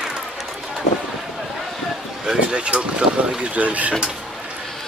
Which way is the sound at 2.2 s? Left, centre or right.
Right.